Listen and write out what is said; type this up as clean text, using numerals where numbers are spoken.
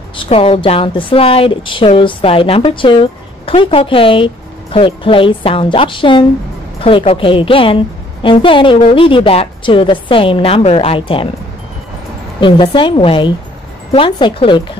Scroll down to slide, choose slide number 2, click OK, click Play Sound option, click OK again, and then it will lead you back to the same number item. In the same way, once I click